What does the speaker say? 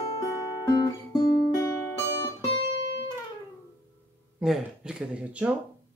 네, 이렇게 되겠죠?